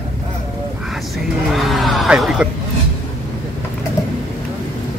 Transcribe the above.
Asik. Ayo ikut.